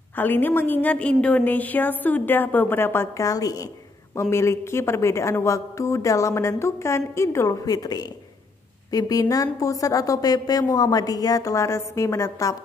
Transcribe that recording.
Hal ini mengingat Indonesia sudah beberapa kali memiliki perbedaan waktu dalam menentukan Idul Fitri. Pimpinan Pusat atau PP Muhammadiyah telah resmi menetapkan